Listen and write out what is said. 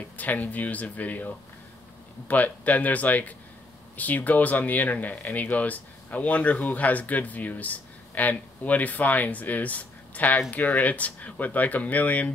10 views a video. But then there's like, he goes on the internet and he goes, I wonder who has good views. And what he finds is Tag Gurit with like 1 million